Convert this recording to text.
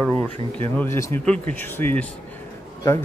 Хорошенькие. Но здесь не только часы есть, также.